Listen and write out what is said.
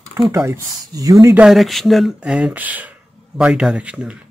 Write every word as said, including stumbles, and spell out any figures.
Two types, unidirectional and bidirectional.